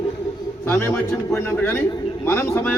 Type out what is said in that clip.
సమయం వచ్చింది పోయినట్టు కానీ మనం సమయం.